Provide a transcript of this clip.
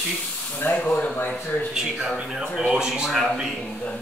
When I go to my Thursday, Is she happy now? Oh, she's happy. Meetings, I'm